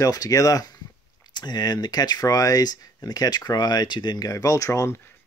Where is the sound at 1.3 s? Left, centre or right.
Left.